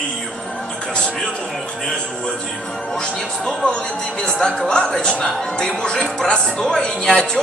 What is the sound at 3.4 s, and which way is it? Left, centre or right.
Speech, left.